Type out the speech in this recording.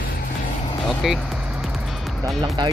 Okay. Daan lang tayo.